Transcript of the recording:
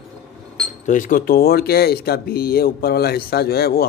तो इसको तोड़ के इसका भी ये ऊपर वाला हिस्सा जो है वो।